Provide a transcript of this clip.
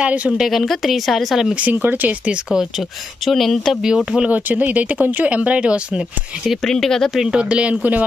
శారీస్ ఉంటే కనుక 3 శారీస్ అలా మిక్సింగ్ కూడా చేసి తీసుకోవచ్చు. చూడండి ఎంత బ్యూటిఫుల్గా వచ్చిందో. ఇదైతే కొంచెం ఎంబ్రాయిడరీ వస్తుంది. ఇది ప్రింట్ కదా, ప్రింట్ వద్దులే అనుకునే.